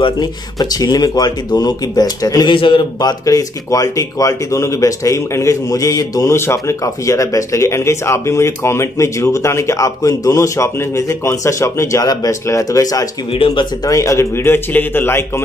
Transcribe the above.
बात नहीं, पर छीलने में क्वालिटी दोनों की बेस्ट है। एंड गाइस अगर बात करें इसकी क्वालिटी दोनों की बेस्ट है। एंड गाइस मुझे ये दोनों शार्पनर काफी ज्यादा बेस्ट लगे। एंड गाइस आप भी मुझे कमेंट में जरूर बताना कि आपको इन दोनों शार्पनर में से कौन सा शार्पनर ज्यादा बेस्ट लगा। तो गाइस आज की वीडियो में बस इतना ही। अगर वीडियो अच्छी लगी तो लाइक कमेंट।